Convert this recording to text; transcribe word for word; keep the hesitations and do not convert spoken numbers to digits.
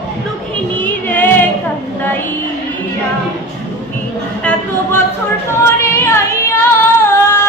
দুঃখিনী রে কান্দাইয়া, তুমি এত বছর পরে আইয়া।